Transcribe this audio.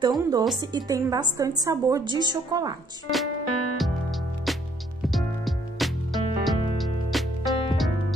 Tão doce e tem bastante sabor de chocolate.